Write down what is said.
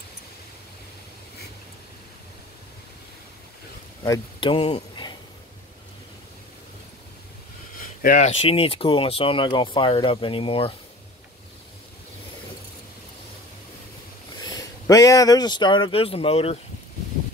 I don't... Yeah, she needs coolant, so I'm not going to fire it up anymore. But yeah, there's a startup. There's the motor.